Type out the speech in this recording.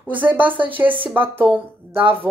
Usei bastante esse batom da Avon.